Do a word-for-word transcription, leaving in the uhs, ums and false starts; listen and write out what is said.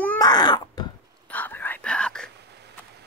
Map! I'll be right back.